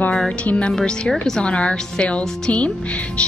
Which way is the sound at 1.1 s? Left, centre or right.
Centre.